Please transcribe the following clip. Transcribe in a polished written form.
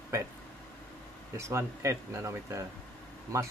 Pad. This one 8 nanometer, much.